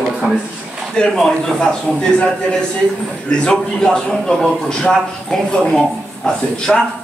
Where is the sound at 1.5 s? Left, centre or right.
Centre.